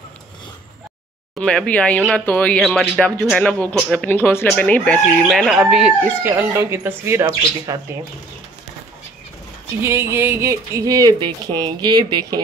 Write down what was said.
मैं अभी आई हूँ ना, तो ये हमारी डव जो है ना वो अपनी घोंसले पे नहीं बैठी हुई। मैं ना अभी इसके अंडों की तस्वीर आपको दिखाती हूँ। ये देखें, ये देखें।